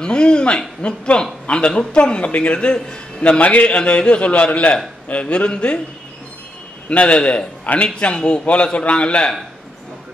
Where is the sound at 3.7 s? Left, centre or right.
Left.